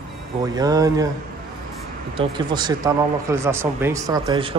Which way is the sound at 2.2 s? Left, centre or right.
Centre.